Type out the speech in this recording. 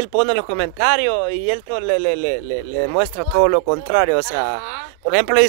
Él pone los comentarios y él le demuestra todo lo contrario. O sea, por ejemplo,